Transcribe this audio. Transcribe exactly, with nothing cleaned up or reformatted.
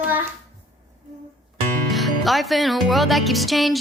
Life in a world that keeps changing.